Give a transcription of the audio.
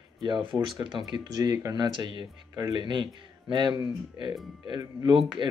या फोर्स करता हूँ कि तुझे ये करना चाहिए, कर ले। नहीं, मैं लोग।